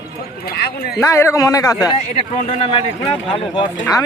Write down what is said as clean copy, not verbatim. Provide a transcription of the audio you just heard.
না, এরকম অনেক আছে। এটা টনটনা মাটির ঘোড়া ভালো হওয়ার। আমি।